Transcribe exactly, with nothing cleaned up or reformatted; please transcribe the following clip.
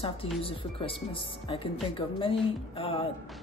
Have to use it for Christmas. I can think of many uh,